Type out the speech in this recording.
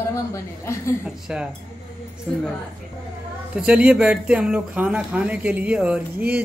बनेला। अच्छा सुन गए। तो चलिए बैठते हैं हम लोग खाना खाने के लिए। और ये।